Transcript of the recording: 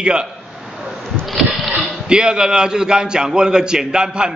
一个。第二个呢，就是刚刚讲过那个简单判。